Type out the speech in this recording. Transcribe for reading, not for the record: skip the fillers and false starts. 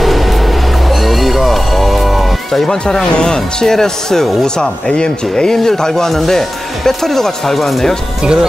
여기가 자, 이번 차량은 CLS 53 AMG를 달고 왔는데 배터리도 같이 달고 왔네요. 이거를.